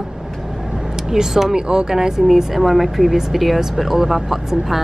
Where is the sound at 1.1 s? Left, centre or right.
Centre.